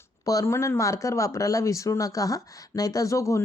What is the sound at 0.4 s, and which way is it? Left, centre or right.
Speech, left.